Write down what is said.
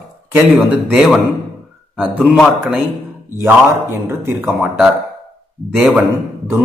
கேள்வி வந்து, தேவன் துன்மார்க்கனை யார் என்று தீர்க்க மாட்டார். தேவன்.